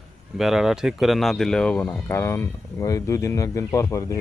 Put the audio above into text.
বেড়াটা ঠিক করে না দিলে হবো না, কারণ ওই 2 দিন একদিন পর পর।